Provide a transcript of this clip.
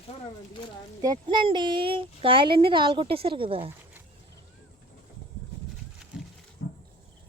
తిట్టనండి, కాయలన్నీ రాలగొట్టేశారు కదా.